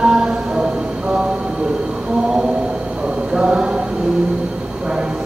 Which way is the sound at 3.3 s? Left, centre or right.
Centre.